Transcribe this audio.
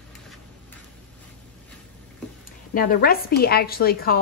Now the recipe actually